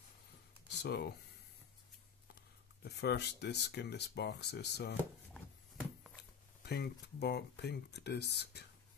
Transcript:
So, the first disc in this box is a pink disc.